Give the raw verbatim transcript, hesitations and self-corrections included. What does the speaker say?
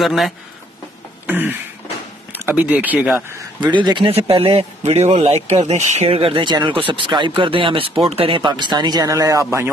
करना है। अभी देखिएगा। वीडियो देखने से पहले वीडियो को लाइक कर दें, शेयर कर दें, चैनल को सब्सक्राइब कर दें, हमें सपोर्ट करें। पाकिस्तानी चैनल है, आप भाइयों।